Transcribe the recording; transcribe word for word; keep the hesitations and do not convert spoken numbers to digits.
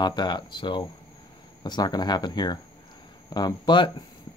Not that. So that's not gonna happen here. Um, but